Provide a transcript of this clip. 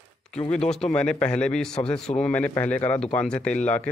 क्योंकि दोस्तों मैंने पहले भी सबसे शुरू में मैंने पहले करा दुकान से तेल ला के।